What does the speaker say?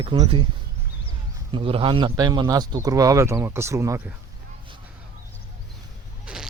નાખ્યું નથી, નગર સાંજના ટાઈમમાં નાસ્તો કરવા આવે તો આમાં કચરું નાખે.